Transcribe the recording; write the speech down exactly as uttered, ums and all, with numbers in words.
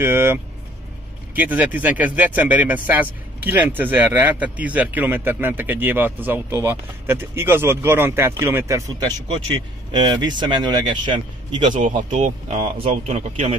kétezer-tizenkilenc decemberében százkilencezerrel, tehát tízezer kilométert mentek egy év alatt az autóval. Tehát igazolt, garantált kilométerfutású kocsi, visszamenőlegesen igazolható az autónak a kilométer.